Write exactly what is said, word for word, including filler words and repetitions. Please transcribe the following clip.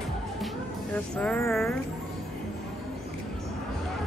Yes, sir.